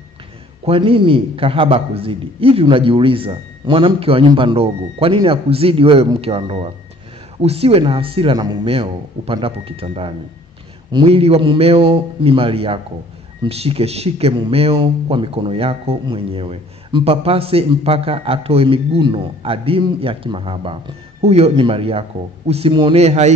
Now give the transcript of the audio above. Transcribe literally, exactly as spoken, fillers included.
Kwa nini kahaba akuzidi? Hivi unajiuliza, mwanamke wa nyumba ndogo, kwa nini akuzidi wewe mke wa ndoa? Usiwe na hasira na mumeo upandapo kitandani. Mwili wa mumeo ni mali yako. Mshike shike mumeo kwa mikono yako mwenyewe, mpapase mpaka atoe miguno adimu ya kimahaba. Huyo ni mali yako, usimwonee.